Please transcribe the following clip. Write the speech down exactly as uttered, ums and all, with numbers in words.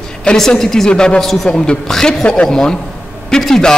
Elle est synthétisée d'abord sous forme de pré-pro-hormone, peptidase.